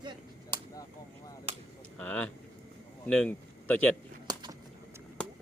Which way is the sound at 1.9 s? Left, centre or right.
Centre.